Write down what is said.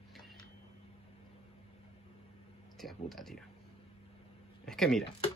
Hostia puta, tío. Es que mira.